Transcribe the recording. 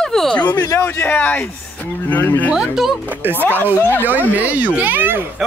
De 1 milhão de reais. 1 milhão e meio. Quanto? Esse carro é 1,5 milhão. Quê?